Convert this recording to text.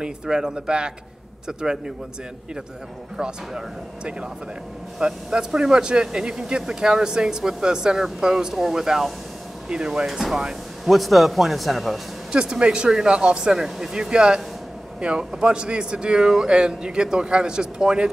Thread on the back to thread new ones in. You'd have to have a little crossbar to take it off of there. But that's pretty much it. And you can get the countersinks with the center post or without. Either way is fine. What's the point of the center post? Just to make sure you're not off center. If you've got, you know, a bunch of these to do and you get the kind that's just pointed,